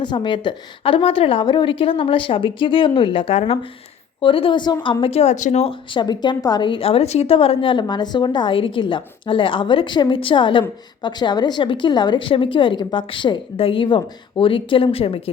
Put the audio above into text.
സമയത്ത്. അതുമാത്രമല്ല, അവരൊരിക്കലും നമ്മളെ ശപിക്കുകയൊന്നുമില്ല. കാരണം ഒരു ദിവസവും അമ്മയ്ക്കോ അച്ഛനോ ശപിക്കാൻ അവർ ചീത്ത പറഞ്ഞാലും മനസ്സുകൊണ്ടായിരിക്കില്ല, അല്ലേ? അവർ ക്ഷമിച്ചാലും, പക്ഷെ അവർ ശപിക്കില്ല, അവർ ക്ഷമിക്കുമായിരിക്കും. പക്ഷേ ദൈവം ഒരിക്കലും ക്ഷമിക്കില്ല.